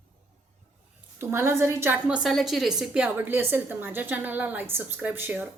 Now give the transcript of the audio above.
तुम्हाला जरी चाट मसाल्याची रेसिपी आवडली असेल तर माझ्या चॅनलला like, subscribe, share.